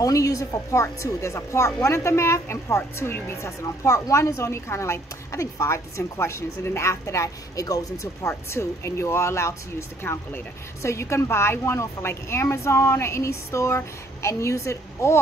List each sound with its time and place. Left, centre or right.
0.0 s speech: left
8.2 s speech: left